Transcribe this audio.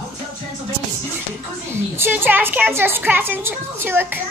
Two trash cans just crashed into a.